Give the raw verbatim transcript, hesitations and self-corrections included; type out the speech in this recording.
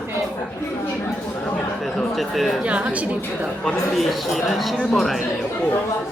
합니다. 그래서 어쨌든 야, 확실히 이쁘다. 권은비 씨는 실버 라인이었고.